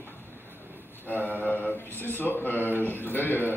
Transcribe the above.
Puis c'est ça, je voudrais.